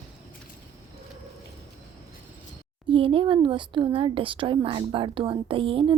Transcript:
ಏನೇ ಒಂದು ವಸ್ತುನ ಡೆಸ್ಟ್ರಾಯ್ ಮಾಡಬಾರ್ದು ಅಂತ. ಏನಂತ.